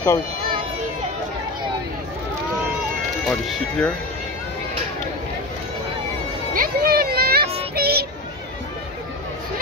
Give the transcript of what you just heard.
Sorry. Oh, the sheep here. This is nasty.